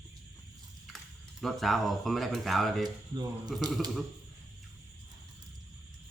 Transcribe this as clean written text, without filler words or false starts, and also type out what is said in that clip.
รถสาวออกก็ไม่ได้เป็นสาวแล้วดิ โดย